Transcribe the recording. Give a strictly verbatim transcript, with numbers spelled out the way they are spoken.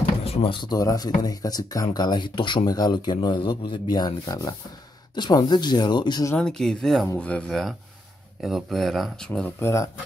Ας πούμε, αυτό το ράφι δεν έχει κάτσει καν καλά, έχει τόσο μεγάλο κενό εδώ που δεν πιάνει καλά. Τέλος πάντων, δεν ξέρω, ίσως να είναι και ιδέα μου βέβαια. Εδώ πέρα, ας πούμε, εδώ πέρα.